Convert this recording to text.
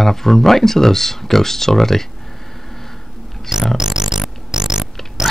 I've run right into those ghosts already. So.